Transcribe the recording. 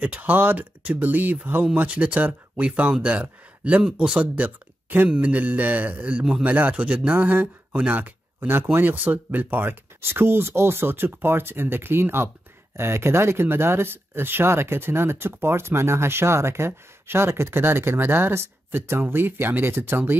It's hard to believe how much litter we found there. لم أصدق كم من المهملات وجدناها هناك. هناك وين يقصد؟ بال park. Schools also took part in the clean up. كذلك المدارس شاركت. هنا took part معناها شارك، شاركت كذلك المدارس في التنظيف، في عملية التنظيف.